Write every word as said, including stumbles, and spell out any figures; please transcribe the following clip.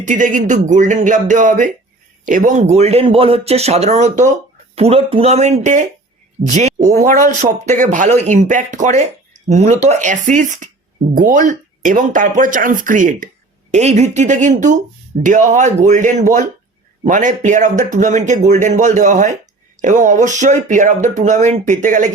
ভিত্তিতে কিন্তু golden glove দেওয়া হবে। এবং গোল্ডেন বল হচ্ছে সাধারণত পুরো টুর্নামেন্টে যে ওভারঅল সব থেকে ভালো ইম্প্যাক্ট করে, মূলত অ্যাসিস্ট, গোল এবং তারপরে চান্স ক্রিয়েট, এই ভিত্তিতে কিন্তু দেওয়া হয় গোল্ডেন বল। মানে player of the টুর্নামেন্টকে golden ball দেওয়া হয়। এবং অবশ্যই player of the tournament পেতে গেলে।